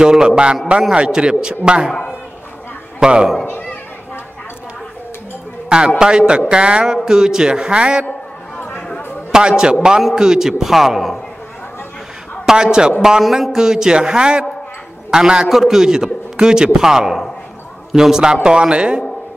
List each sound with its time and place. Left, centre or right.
0.0 s a man's voice: centre
3.0 s speech: centre
5.7 s a man's voice: centre
8.5 s chatter: left
9.3 s a man's voice: centre
12.5 s a man's voice: centre